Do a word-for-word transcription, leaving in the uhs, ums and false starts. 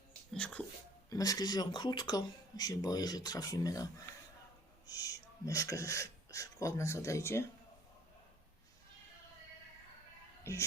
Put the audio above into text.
Myszki, myszki żyją krótko. Ja się boję, że trafimy na myszkę, że szybko od nas odejdzie. I